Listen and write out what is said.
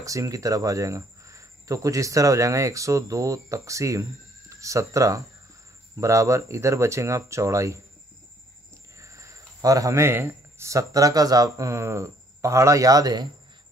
तकसीम की तरफ आ जाएगा, तो कुछ इस तरह हो जाएगा 102 तकसीम 17 बराबर इधर बचेगा अब चौड़ाई। और हमें 17 का पहाड़ा याद है।